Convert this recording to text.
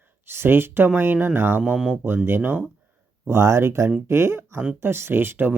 శ్రేష్టమైన నామము పొందెనో వారికంటే అంత శ్రేష్టమైన.